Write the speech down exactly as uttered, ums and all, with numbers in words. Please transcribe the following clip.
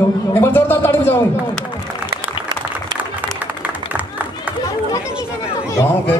एक बार जोरदार ताली बजाओ। गांव के।